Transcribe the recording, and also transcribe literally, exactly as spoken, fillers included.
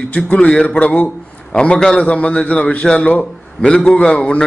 చిక్కులు ఏర్పడవు. అమ్మకాలకు సంబంధించిన విషయాల్లో మెలకువగా ఉండండి.